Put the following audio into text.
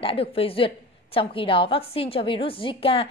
Đã được phê duyệt. Trong khi đó, vaccine cho virus Zika.